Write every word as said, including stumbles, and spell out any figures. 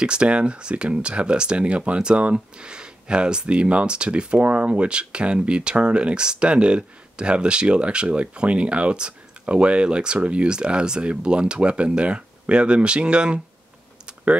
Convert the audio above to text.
Kickstand, so you can have that standing up on its own. It has the mount to the forearm, which can be turned and extended to have the shield actually like pointing out away, like sort of used as a blunt weapon there. We have the machine gun. Very